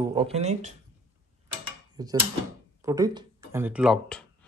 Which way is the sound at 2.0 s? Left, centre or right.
Centre.